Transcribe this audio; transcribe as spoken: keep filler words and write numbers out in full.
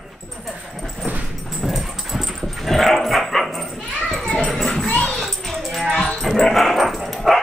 Yeah.